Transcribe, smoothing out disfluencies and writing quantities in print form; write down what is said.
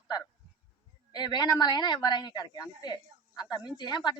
వస్తారు. ఏ వేనమ్మలైనా ఎవరైనా ఇక్కడికి అంతే, అంత మించి ఏం పట్టు.